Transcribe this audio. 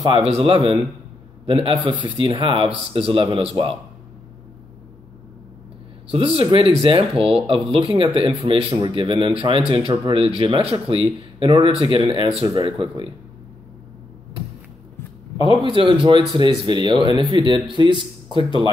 5 is 11, then f of 15 halves is 11 as well. So this is a great example of looking at the information we're given and trying to interpret it geometrically in order to get an answer very quickly. I hope you enjoyed today's video, and if you did, please click the like.